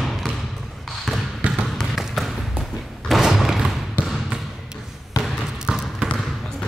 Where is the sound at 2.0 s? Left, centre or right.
Centre.